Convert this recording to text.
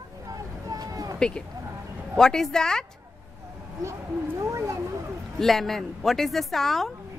Pick it. What is that? Lemon. What is the sound?